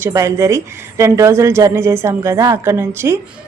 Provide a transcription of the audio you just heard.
బయలుదేరి 2 రోజులు జర్నీ చేసాం కదా. అక్కడ నుంచి.